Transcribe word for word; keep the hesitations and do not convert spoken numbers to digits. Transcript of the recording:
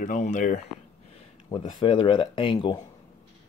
It on there with the feather at an angle.